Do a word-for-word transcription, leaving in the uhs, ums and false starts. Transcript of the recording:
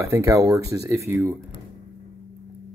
I think how it works is if you